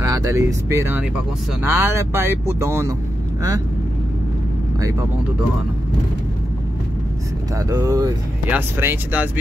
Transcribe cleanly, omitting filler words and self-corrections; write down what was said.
Parada ali esperando ir pra concessionária pra ir pro dono, né? Aí pra mão do dono. Você tá doido. E as frentes das